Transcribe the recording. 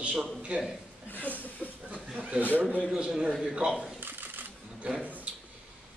Circle K. Because everybody goes in there to get coffee, okay?